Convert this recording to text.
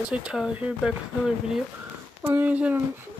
Say Tyler here, back with another video. Only reason I'm